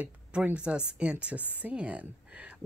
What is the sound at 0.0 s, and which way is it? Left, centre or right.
A woman's voice, right.